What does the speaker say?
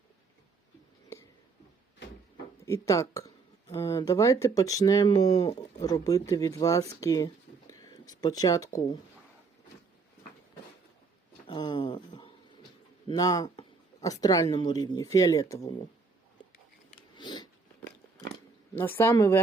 І так, давайте почнемо робити відвазки спочатку на астральному рівні, фіолетовому. На самий верх.